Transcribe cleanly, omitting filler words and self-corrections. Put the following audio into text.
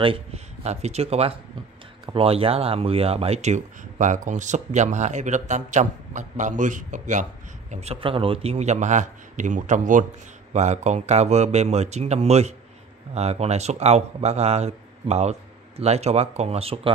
À, phía trước các bác, cặp loa giá là 17 triệu. Và con sub Yamaha SW 800 30 bắp gầm, dòng sub rất là nổi tiếng của Yamaha, điện 100V. Và con cover BM950, con này xuất Âu, bác bảo lấy cho bác con xuất.